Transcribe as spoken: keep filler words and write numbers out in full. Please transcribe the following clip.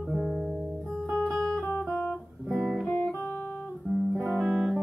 (no speech)